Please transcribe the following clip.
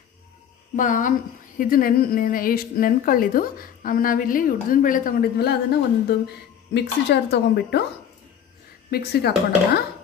ಇದು ಎಷ್ಟು ನೆನ್ಕೊಳ್ಳಿದು. ನಾವಿಲ್ಲಿ ಉದ್ದಿನ ಬೇಳೆ ತೊಗೊಂಡಿದ್ವಲ್ಲ, ಅದನ್ನು ಒಂದು ಮಿಕ್ಸಿ ಜಾರ್ ತೊಗೊಂಡ್ಬಿಟ್ಟು ಮಿಕ್ಸಿಗೆ ಹಾಕ್ಕೊಳ್ಳೋಣ.